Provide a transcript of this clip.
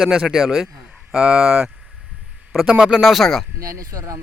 करण्यासाठी आलो आहे. प्रथम आपलं नाव सांगा. ज्ञानेश्वर.